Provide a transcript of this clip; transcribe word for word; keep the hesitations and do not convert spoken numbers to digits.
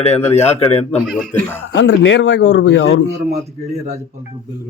ಕಡೆ ಅಂದ್ರೆ ಯಾವ ಕಡೆ ಅಂತ ನಮ್ಗೆ ಗೊತ್ತಿಲ್ಲ. ಅಂದ್ರೆ ನೇರವಾಗಿ ಅವ್ರು ಅವ್ರು ಅವರ ಮಾತು ಕೇಳಿ ರಾಜ್ಯಪಾಲರು ಬಿಲ್.